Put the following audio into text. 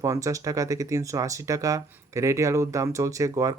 50 টাকা থেকে 380 টাকা। রেডি আলুর দাম চলছে গড়।